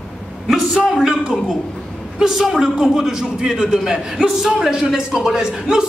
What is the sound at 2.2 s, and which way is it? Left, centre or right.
A woman's voice, centre.